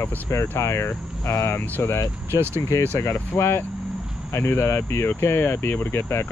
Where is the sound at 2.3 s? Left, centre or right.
Right.